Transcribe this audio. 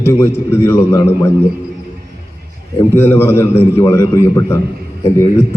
ഏറ്റവും മികച്ച കൃതികളിലൊന്നാണ് മഞ്ഞ്. MT തന്നെ പറഞ്ഞിട്ടുണ്ട്, എനിക്ക് വളരെ പ്രിയപ്പെട്ട എന്റെ എഴുത്ത്.